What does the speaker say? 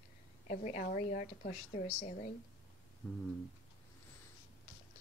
Every hour you have to push through a ceiling.